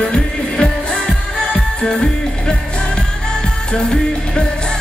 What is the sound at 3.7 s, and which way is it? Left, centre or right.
Music, centre.